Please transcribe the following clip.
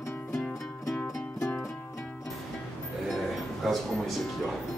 Um caso como esse aqui, ó.